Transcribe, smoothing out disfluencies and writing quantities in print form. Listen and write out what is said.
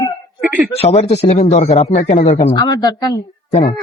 সবারই তো ছেলে পেন দরকার, আপনার কেন দরকার না? আমার দরকার নেই। কেন?